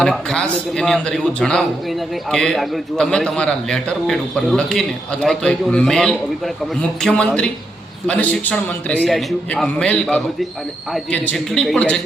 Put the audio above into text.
અને ખાસ એની અંદર એવું જણાવો કે તમે તમારા લેટર પેડ ઉપર લખીને અથવા તો એક મેલ મુખ્યમંત્રી અને શિક્ષણ મંત્રીશ્રીને એક મેલ કરો કે જેટલી પણ